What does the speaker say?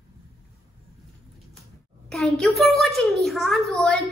Thank you for watching Nihaan's World.